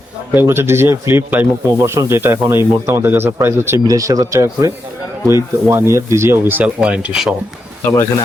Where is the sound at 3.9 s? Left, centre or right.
Right.